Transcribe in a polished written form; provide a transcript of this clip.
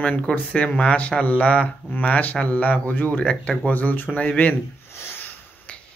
Comment করছে, মাশাল্লাহ মাশাল্লাহ হুজুর একটা গজল শোনাইবেন।